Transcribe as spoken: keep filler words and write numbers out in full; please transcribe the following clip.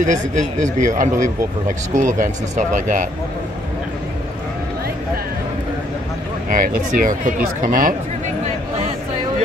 This, this, this would be unbelievable for like school events and stuff like that. All right, let's see our cookies come out.